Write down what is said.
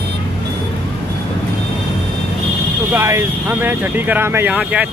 तो गाइस हम हैं छठी करा में, यहाँ क्या है।